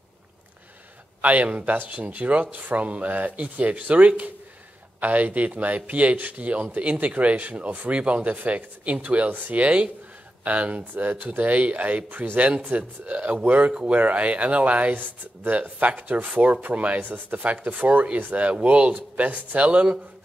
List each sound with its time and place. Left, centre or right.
1.2 s speech: right
12.1 s speech: right
12.4 s speech: right
16.0 s speech: right
16.7 s speech: right
17.0 s speech: right
18.3 s speech: right